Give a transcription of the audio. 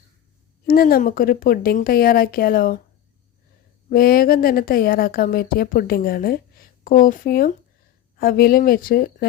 ഇന്ന് നമുക്കൊരു പുഡിംഗ് തയ്യാറാക്കിയാലോ? വേഗം തന്നെ തയ്യാറാക്കാൻ പറ്റിയ പുഡിങ്ങാണ്. കോഫിയും അവിലും വെച്ച്.